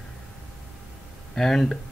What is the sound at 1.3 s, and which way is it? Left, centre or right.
Speech, centre.